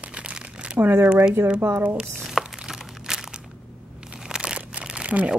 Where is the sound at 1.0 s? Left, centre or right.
Right.